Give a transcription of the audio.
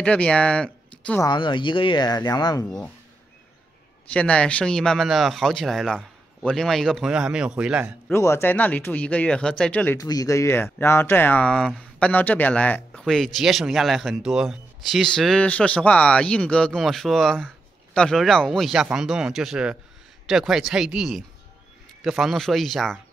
这边租房子一个月2.5万，现在生意慢慢的好起来了。我另外一个朋友还没有回来。如果在那里住一个月和在这里住一个月，然后这样搬到这边来，会节省下来很多。其实说实话，硬哥跟我说，到时候让我问一下房东，就是这块菜地，跟房东说一下。